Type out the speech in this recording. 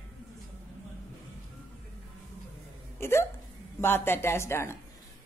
ഇത് bath attached ആണ്.